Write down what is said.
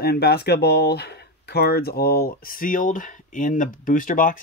And basketball cards all sealed in the booster box.